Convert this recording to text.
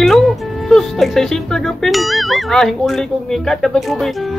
Kilo. Sus, tag 60 gapin. Ah, hinguli kong nikat katong gubay.